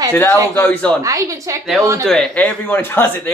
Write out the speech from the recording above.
So that all goes on. I even checked. They all do it. Everyone does it. They